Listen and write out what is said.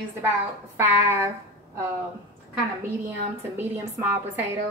Used about 5 kind of medium to medium small potatoes.